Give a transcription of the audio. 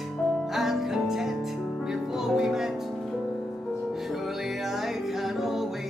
And content before we met. Surely I can always.